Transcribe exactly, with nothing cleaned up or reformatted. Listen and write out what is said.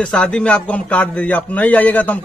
शादी में आपको हम कार्ड दे दिए, आप नहीं आइएगा तो हम।